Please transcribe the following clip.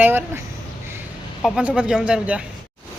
Driver पप्पांसोबत घेऊन जाईल उद्या.